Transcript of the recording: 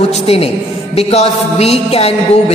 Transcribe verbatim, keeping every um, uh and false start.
सोचते नहीं, because we can go.